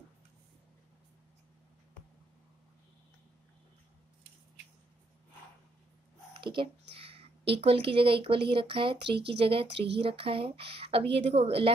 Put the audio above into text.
ठीक है, इक्वल की जगह इक्वल ही रखा है, 3 की जगह 3 ही रखा है। अब ये देखो लेफ्ट।